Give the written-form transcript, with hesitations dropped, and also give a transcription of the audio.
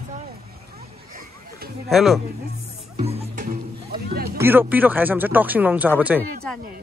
Hello, पिरो पिरो खाएछ भने चाहिँ टक्सिन लाउँछ अब चाहिँ।